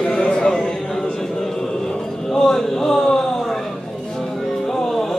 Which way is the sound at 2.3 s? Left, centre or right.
Centre.